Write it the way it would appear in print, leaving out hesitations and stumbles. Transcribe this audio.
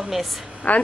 Meses.